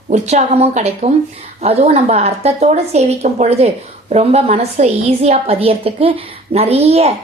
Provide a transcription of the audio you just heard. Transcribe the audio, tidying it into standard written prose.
உற்சாகமும் கிடைக்கும். அதுவும் நம்ம அர்த்தத்தோடு சேவிக்கும் பொழுது ரொம்ப மனசில் ஈஸியாக பதியறதுக்கு நிறைய.